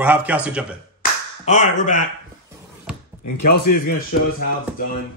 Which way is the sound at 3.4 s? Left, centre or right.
Left.